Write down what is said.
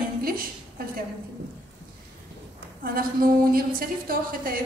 English Alternative. אנחנו נרצה לפתוח את.